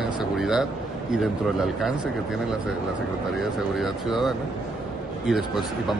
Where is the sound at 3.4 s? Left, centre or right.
Centre.